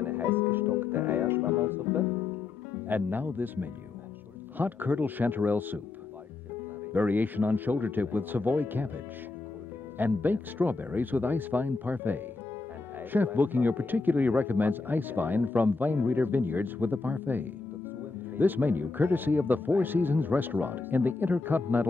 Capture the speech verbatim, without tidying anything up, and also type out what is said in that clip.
Eine heiß gestockte Eierschwammerlsuppe. And now this menu. Hot curdled chanterelle soup, variation on shoulder tip with Savoy cabbage, and baked strawberries with ice vine parfait. Chef Buchinger particularly recommends ice vine from Weinrieder Vineyards with the parfait. This menu courtesy of the Four Seasons Restaurant in the Intercontinental.